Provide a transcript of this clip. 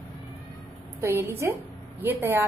तो ये लीजिए, ये तैयार।